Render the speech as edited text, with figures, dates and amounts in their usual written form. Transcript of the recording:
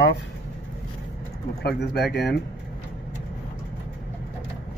Off. We'll plug this back in.